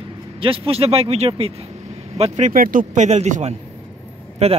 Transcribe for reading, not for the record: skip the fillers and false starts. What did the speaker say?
Just push the bike with your feet. But prepare to pedal this one. Pedal.